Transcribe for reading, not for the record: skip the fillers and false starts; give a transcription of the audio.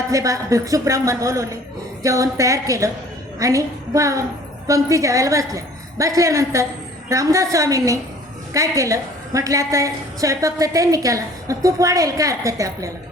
गावातले भिक्षुक ब्राह्मण बोलवले, जेवण तयार केलं आणि पंक्ती जेवायला बसल्या. बसल्यानंतर रामदास स्वामींनी काय केलं, म्हटलं आता स्वयंपाक तर त्यांनी केला, मग तूप वाढेल काय हरकत आहे आपल्याला.